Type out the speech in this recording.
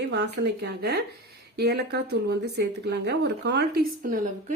வாசனைக்காக ஏலக்காய் தூள் வந்து சேர்த்துக்கலாங்க. ஒரு 1/4 டீஸ்பூன் அளவுக்கு.